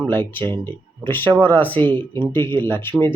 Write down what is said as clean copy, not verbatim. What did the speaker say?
Like చేయండి. వృషభ రాశి ఇంటికి లక్ష్మీ.